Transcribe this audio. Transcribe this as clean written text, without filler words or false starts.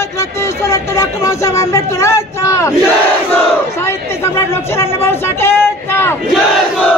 Doctor Babasaheb आंबेडकरांचा, साहित्य सम्राट लोकशाहीर अण्णाभाऊ साठेंचा.